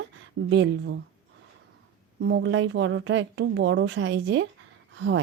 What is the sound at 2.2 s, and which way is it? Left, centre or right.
Speech, right.